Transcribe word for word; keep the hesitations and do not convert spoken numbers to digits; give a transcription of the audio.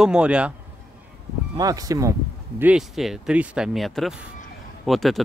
До моря максимум двести-триста метров. Вот этот.